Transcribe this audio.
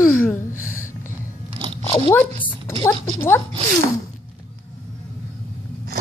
What? What? What?